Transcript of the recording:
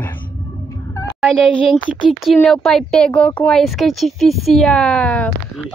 Olha, gente, que meu pai pegou com a isca artificial.